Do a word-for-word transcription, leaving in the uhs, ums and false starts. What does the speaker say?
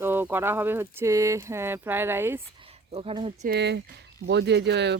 তো করা হবে হচ্ছে ফ্রাইড রাইস। ওখানে হচ্ছে বৌদি যে।